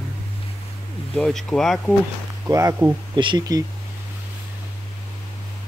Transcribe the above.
Deutsch Kohaku, Kohaku, Koshiki.